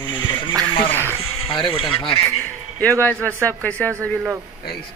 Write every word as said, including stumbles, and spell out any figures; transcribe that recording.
अरे बटन, हाँ। ये गाइस, व्हाट्सअप, कैसे हो सभी लोग?